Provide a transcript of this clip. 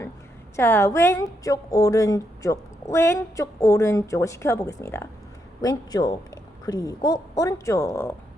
자, 왼쪽, 오른쪽, 왼쪽, 오른쪽을 시켜보겠습니다. 왼쪽, 그리고 오른쪽.